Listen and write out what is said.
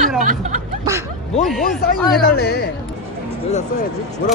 뭔 사인을 해달래. 여기다 써야지. 뭐라고?